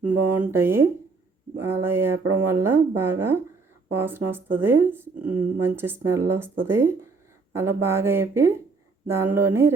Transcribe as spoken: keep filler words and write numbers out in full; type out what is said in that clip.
బాగుంటాయి. అలా వేపడం వల్ల బాగా వాసన వస్తుంది, మంచి స్మెల్ వస్తుంది. అలా బాగా వేపి దానిలోని.